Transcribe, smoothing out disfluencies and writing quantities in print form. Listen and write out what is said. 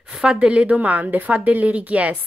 Fa delle domande, fa delle richieste.